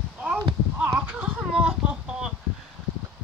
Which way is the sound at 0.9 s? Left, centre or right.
Centre.